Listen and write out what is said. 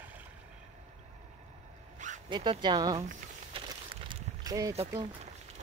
ベトちゃん、ベトくん。